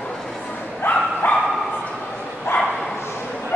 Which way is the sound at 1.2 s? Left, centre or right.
Left.